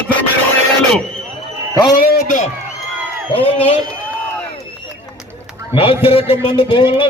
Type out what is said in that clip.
20,000 కావాలా వద్దా? కావాలా? నాసిరకం మందు పోవాలా?